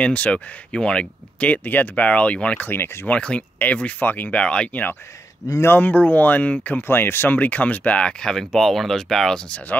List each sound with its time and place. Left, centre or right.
0.0 s speech: left
1.5 s speech: left
2.8 s speech: left
3.1 s speech: left
4.3 s speech: left
5.7 s speech: left; by 9.4 s centre